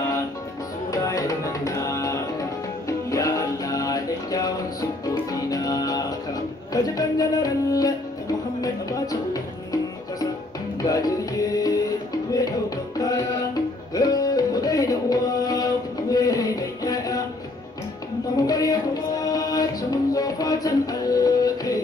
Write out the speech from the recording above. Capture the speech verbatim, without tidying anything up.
Sunayen nan naka, ya Allah, da kyawun siffofi naka. Ka ji kan Janaral Muhammad Abacha uban ƙasa. Ga jirgi mai ɗaukan kaya, mu gaida uwa mai rainon 'ya'ya. Mama Maryam Abacha, mun zo fatan alkhairi.